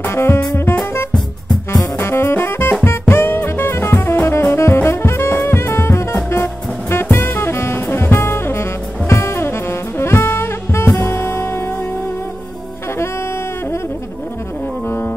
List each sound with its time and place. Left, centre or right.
0.0 s music: left
2.0 s music: left
14.9 s music: left